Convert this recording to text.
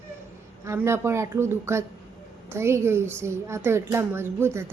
આમના પર આટલું દુઃખદ થઈ ગયું છે. આ તો એટલા મજબૂત હતા.